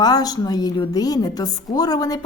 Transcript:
Уважної людини, то скоро вони.